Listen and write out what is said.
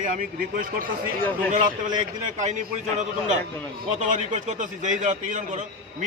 আমি রিকোয়েস্ট করতেছি, তোমরা রাত্রেবেলা একদিনের কাহিনী পরিচয় না তো তোমরা কতবার রিকোয়েস্ট করতেছি যে এই জায়গাতে এই করো।